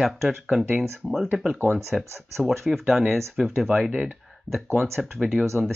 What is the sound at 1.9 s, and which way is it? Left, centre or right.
Speech, centre.